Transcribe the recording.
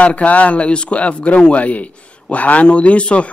Gaarka ah la isku afgaran waayey. Waxaanu idiin soo.